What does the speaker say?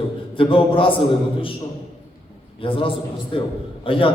Тебе образили, ну то й що? Я зразу простив. А як?